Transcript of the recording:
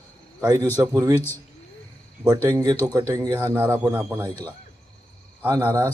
काही दिवसापूर्वीच बटेंगे तो कटेंगे हा नारा पण आपण ऐकला. हा नारा.